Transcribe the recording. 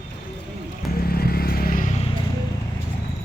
(no speech)